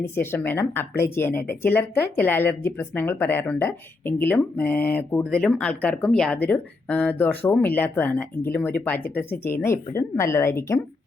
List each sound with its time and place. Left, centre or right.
0.0 s speech: centre